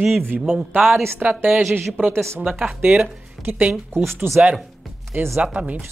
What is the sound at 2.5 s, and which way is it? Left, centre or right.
Speech, right.